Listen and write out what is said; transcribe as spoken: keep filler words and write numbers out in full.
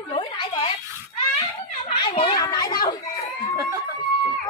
Duỗi lại đẹp. Ai mượn làm lại đâu.